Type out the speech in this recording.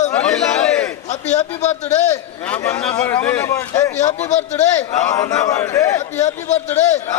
Happy happy birthday, happy happy birthday, happy happy birthday.